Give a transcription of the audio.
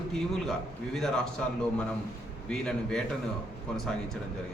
టీములుగా వివిధ రాష్ట్రాల్లో మనం వీళ్ళని వేటను కొనసాగించడం జరిగింది.